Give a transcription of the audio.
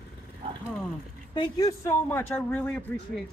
Oh, thank you so much. I really appreciate